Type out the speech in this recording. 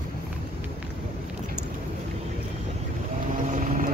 (no speech)